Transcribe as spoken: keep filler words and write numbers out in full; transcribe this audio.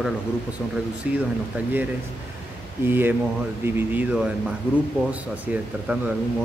Ahora los grupos son reducidos en los talleres y hemos dividido en más grupos, así es, tratando de algún modo.